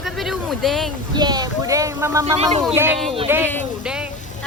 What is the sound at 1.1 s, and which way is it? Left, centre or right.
Speech, centre.